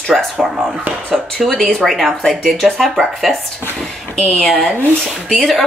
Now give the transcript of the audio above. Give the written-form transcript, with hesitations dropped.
Stress hormone. So 2 of these right now because I did just have breakfast. And these are